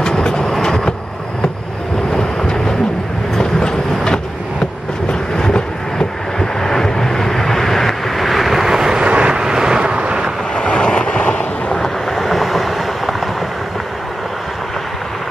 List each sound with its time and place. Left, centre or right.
0.1 s train: left
0.6 s vehicle: centre
2.1 s vehicle: left
3.3 s train: left
5.3 s vehicle: left; by 9.0 s centre
9.0 s vehicle: right
9.4 s vehicle: right
10.5 s vehicle: left
11.8 s vehicle: centre